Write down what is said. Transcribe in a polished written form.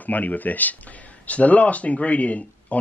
Money with this. So the last ingredient on